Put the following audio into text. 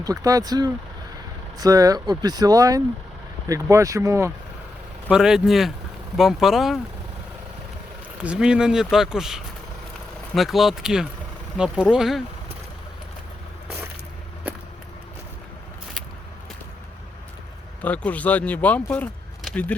Комплектацію. Це OPC Line. Як бачимо, передні бампера змінені, також накладки на пороги. Також задній бампер.